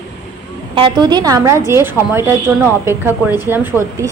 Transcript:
এতদিন আমরা যে সময়টার জন্য অপেক্ষা করেছিলাম, সত্যি।